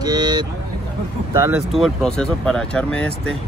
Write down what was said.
¿Qué tal estuvo el proceso para echarme este?